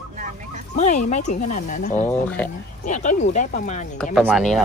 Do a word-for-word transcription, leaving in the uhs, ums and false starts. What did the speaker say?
นานไหมคะ ไม่ไม่ถึงขนาดนั้นนะคะ โอเค ประมาณเนี้ยเนี่ยก็อยู่ได้ประมาณอย่าง ก็ เงี้ย ประมาณนี้แหละ